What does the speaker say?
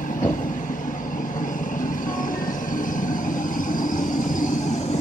(no speech)